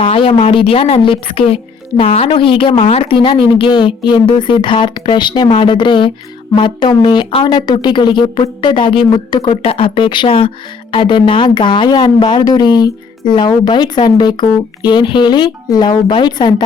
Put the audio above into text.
ಗಾಯ ಮಾಡಿದ್ಯಾ ನನ್ನ ಲಿಪ್ಸ್ಗೆ, ನಾನು ಹೀಗೆ ಮಾಡ್ತೀನಾ ನಿನಗೆ ಎಂದು ಸಿದ್ಧಾರ್ಥ್ ಪ್ರಶ್ನೆ ಮಾಡಿದ್ರೆ ಮತ್ತೊಮ್ಮೆ ಅವನ ತುಟಿಗಳಿಗೆ ಪುಟ್ಟದಾಗಿ ಮುತ್ತು ಕೊಟ್ಟ ಅಪೇಕ್ಷಾ, ಅದನ್ನ ಗಾಯ ಅನ್ಬಾರ್ದು ರೀ, ಲವ್ ಬೈಟ್ಸ್ ಅನ್ಬೇಕು. ಏನ್ ಹೇಳಿ, ಲವ್ ಬೈಟ್ಸ್ ಅಂತ.